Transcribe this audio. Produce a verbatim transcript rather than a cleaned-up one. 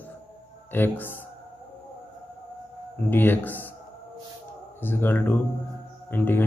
X dx is equal to integration.